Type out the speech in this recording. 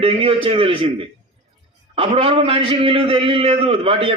Dengue వచ్చేది తెలిసింది. అప్పటి వరకు మనిషికి విలువ తెలియలేదు. వాటి.